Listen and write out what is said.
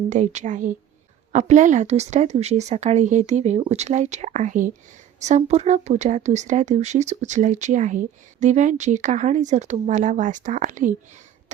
द्यायची आहे. आपल्याला दुसऱ्या दिवशी सकाळी हे दिवे उचलायचे आहे. संपूर्ण पूजा दुसऱ्या दिवशीच उचलायची आहे. दिव्यांची कहाणी जर तुम्हाला वाचता आली.